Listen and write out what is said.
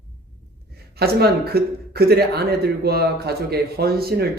하지만 그들의 아내들과 가족의 헌신을